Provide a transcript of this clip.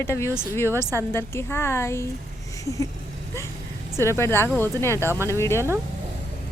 Viewers అందరికీ hi. Suryapet దాకా పోతున్నాయట మన వీడియోలు.